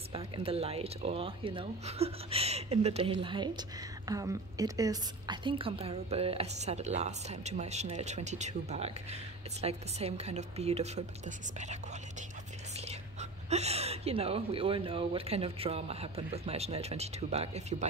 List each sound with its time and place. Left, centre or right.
0.1 s a woman's voice: right